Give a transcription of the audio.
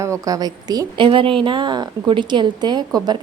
ఒక వ్యక్తి. ఎవరైనా గుడికి వెళ్తే కొబ్బరికాయ.